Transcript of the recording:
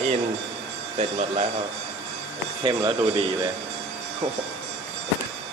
อินเสร็จหมดแล้วครับ เข้มแล้วดูดีเลย